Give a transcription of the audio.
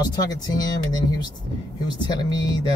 Was talking to him, and then he was telling me that.